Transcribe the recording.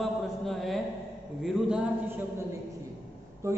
प्रश्न है, विरुद्धार्थी शब्द लिखिए। तो।